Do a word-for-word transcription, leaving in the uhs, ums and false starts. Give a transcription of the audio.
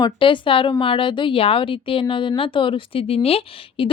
ಮೊಟ್ಟೆ ಸಾರು ಮಾಡೋದು ಯಾವ ರೀತಿ ಅನ್ನೋದನ್ನು ತೋರಿಸ್ತಿದ್ದೀನಿ. ಇದು.